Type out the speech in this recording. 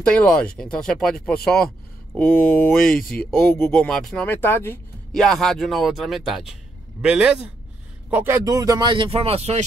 Tem lógica. Então você pode pôr só o Waze ou o Google Maps na metade e a rádio na outra metade. Beleza? Qualquer dúvida, mais informações,